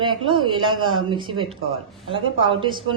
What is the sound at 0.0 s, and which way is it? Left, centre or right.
Speech, centre.